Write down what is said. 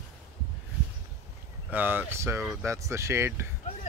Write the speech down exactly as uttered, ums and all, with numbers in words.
Uh, so that's the shade.